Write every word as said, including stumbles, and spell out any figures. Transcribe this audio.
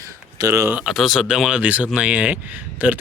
तर आता सध्या मला दिसत नाही आहे. तर.